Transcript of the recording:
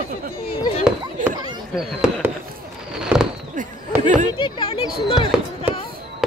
অনেক সুন্দর।